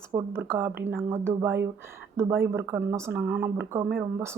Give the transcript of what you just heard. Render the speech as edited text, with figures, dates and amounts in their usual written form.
Export burqa அப்படின்னாங்க. Dubai புர்கான்னு தான் சொன்னாங்க. ஆனால் புர்காவுமே ரொம்ப.